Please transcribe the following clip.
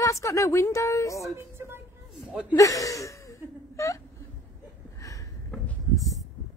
That's got no windows. Oh, it's slightly.